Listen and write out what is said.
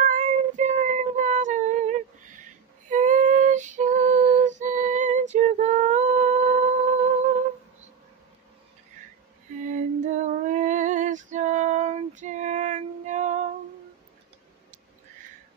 I'm doing better. Issues and to go, and the wisdom to know.